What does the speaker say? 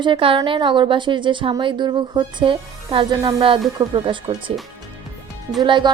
কারণে নগরবাসীর যে সাময়িক দুর্ভোগ হচ্ছে তার জন্য আমরা দুঃখ প্রকাশ করছি। জুলাই।